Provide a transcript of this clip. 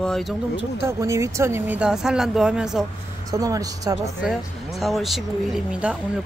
와, 이 정도면 좋다. 군위 위천입니다. 산란도 하면서 서너 마리씩 잡았어요. 4월 19일입니다. 오늘.